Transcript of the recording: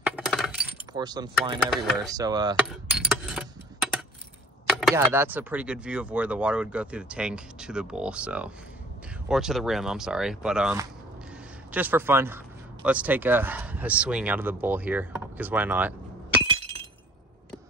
Porcelain flying everywhere. So yeah, that's a pretty good view of where the water would go through the tank to the bowl, so, or to the rim, I'm sorry. But just for fun, let's take a swing out of the bowl here, because why not?